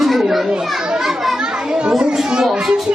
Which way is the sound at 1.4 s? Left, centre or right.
Centre.